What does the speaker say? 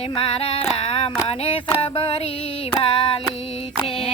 મારા રામને શબરી વાલી છે.